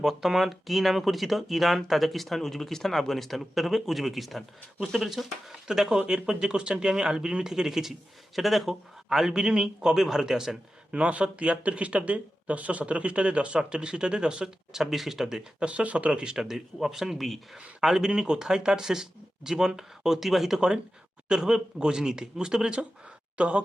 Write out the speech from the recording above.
বর্তমান কী নামে পরিচিত? Iran, Tajikistan, Uzbekistan, Afghanistan. উত্তর হবে উজবেকিস্তান। বুঝতে পেরেছো? তো দেখো, এরপর যে কোশ্চেনটি আমি আলবিরুনি থেকে রেখেছি সেটা দেখো, আলবিরুনি কবে ভারতে আসেন? 973 খ্রিস্টাব্দে, 1017 খ্রিস্টাব্দে, 1048 খ্রিস্টাব্দে, 1026 খ্রিস্টাব্দে, 1017 খ্রিস্টাব্দে, অপশান বি। আলবিরুনি কোথায় তার শেষ জীবন অতিবাহিত করেন? উত্তর হবে গজনিতে। বুঝতে পেরেছো? তো।